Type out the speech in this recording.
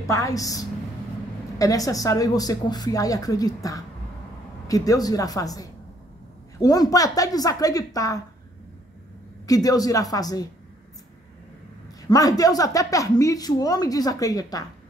Paz, é necessário aí você confiar e acreditar que Deus irá fazer. O homem pode até desacreditar que Deus irá fazer. Mas Deus até permite o homem desacreditar.